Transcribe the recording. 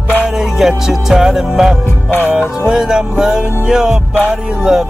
Body, got you tight in my arms. When I'm loving your body, love.